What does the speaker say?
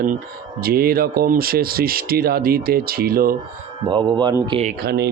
যে রকম সে সৃষ্টির আদিতে ছিল। ভগবানকে এখানে।